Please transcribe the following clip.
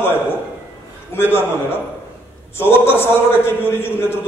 भएको उम्मेद्वार बनेर 74 सालबाट केपी ओलीजीको नेतृत्व।